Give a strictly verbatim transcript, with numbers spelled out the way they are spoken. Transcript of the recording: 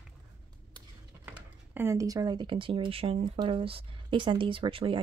And then these are like the continuation photos. They send these virtually. I